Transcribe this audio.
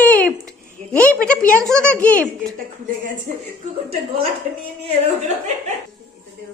Gift, এই এটা প্রিয়াংশু দাদার গিফট। গেটটা খুলে গেছে, কুকুরটা গলাটা নিয়ে নিয়ে এরকম।